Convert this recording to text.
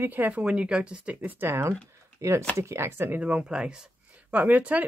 Be careful when you go to stick this down, you don't stick it accidentally in the wrong place. Right, I'm going to turn it.